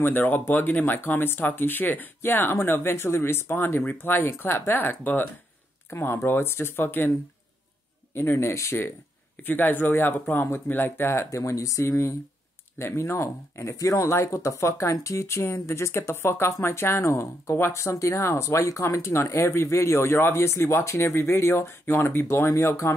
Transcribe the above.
When they're all bugging in my comments talking shit, yeah, I'm gonna eventually respond and reply and clap back, but come on, bro, it's just fucking internet shit. If you guys really have a problem with me like that, then when you see me, let me know. And if you don't like what the fuck I'm teaching, then just get the fuck off my channel. Go watch something else. Why are you commenting on every video? You're obviously watching every video. You want to be blowing me up, commenting.